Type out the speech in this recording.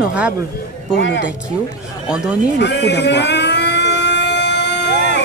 Honorable Paulo Dakio ont donné le coup d'envoi.